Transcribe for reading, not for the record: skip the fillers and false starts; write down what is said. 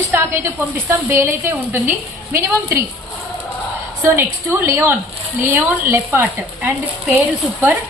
Stock అయితే పంపిస్తాం, bale అయితే ఉంటుంది, minimum 3. So next Leon leopard and పేరు సూపర్.